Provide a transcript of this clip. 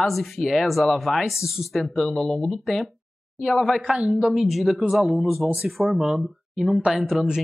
Base FIES ela vai se sustentando ao longo do tempo e ela vai caindo à medida que os alunos vão se formando e não está entrando gente.